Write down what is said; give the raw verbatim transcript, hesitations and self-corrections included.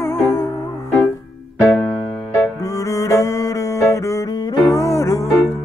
ルルルルルルルル。